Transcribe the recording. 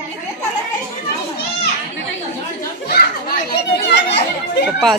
પપ્પા.